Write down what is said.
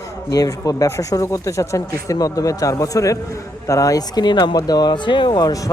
নিয়ে ব্যবসা শুরু করতে চাচ্ছেন কিস্তির মাধ্যমে 4 বছরের, তারা স্ক্রিনে নাম্বার দেওয়া আছে।